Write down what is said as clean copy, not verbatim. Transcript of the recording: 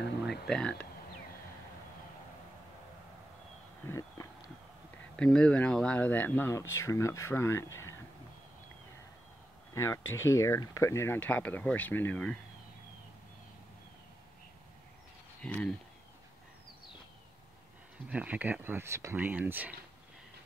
Like that. Been moving a lot of that mulch from up front out to here, putting it on top of the horse manure. And well, I got lots of plans.